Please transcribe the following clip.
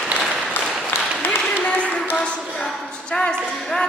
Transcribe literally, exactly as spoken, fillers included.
Ми принесли в вашу хату щастя, радість.